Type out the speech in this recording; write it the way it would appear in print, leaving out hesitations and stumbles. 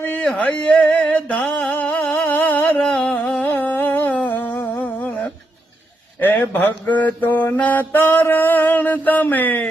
હૈયે ધારણ, એ ભગતોના તરણ તમે.